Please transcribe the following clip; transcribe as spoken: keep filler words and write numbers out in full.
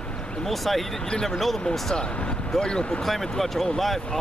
The Most High, you didn't, you didn't ever know the Most High. Though you were proclaiming throughout your whole life,